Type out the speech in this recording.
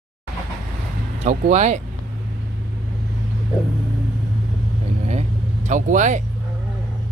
เฉาก๊วย เห็นไหมเฉาก๊วย